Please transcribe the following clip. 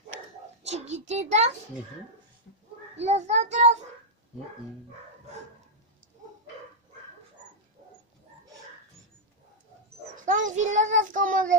Chiquititas. Los otros son filosas como de.